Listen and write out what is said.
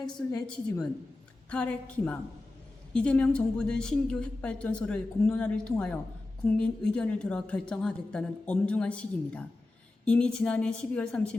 핵순례 취지문 탈핵 희망. 이재명 정부는 신규 핵발전소를 공론화를 통하여 국민 의견을 들어 결정하겠다는 엄중한 시기입니다. 이미 지난해 12월